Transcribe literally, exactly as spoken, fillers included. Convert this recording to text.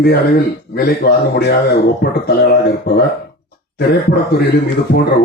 இந்திய அளவில் விலைக்கு வாங்க முடியாத ஒரு ஒப்பற்ற தலைவராக இருப்பவர். திரைப்படத்துறையிலும் இது போன்ற.